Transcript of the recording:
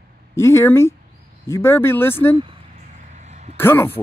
You hear me? You better be listening. I'm coming for